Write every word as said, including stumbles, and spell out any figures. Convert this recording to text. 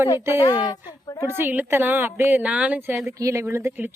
பண்ணிட்டு பிடிச்சி இழுத்தனா அப்படியே நானும் சேர்ந்து கீழே விழுந்து கிழிச்சு.